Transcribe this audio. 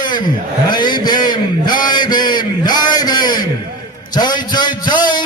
જય ભીમ, જય ભીમ, જય ભીમ. જય જય જય.